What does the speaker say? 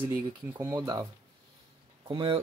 Desliga que incomodava. Como eu